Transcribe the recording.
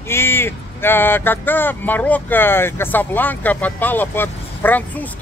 И когда Марокко, Касабланка подпала под французский